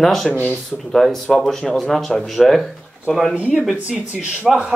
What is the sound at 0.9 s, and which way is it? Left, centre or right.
A man's voice, centre.